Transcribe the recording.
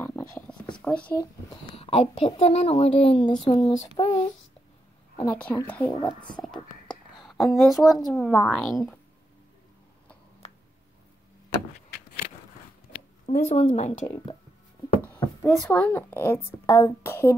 That much is squishy. I put them in order, and this one was first, and I can't tell you what's second. And this one's mine. This one's mine too, but this one, it's a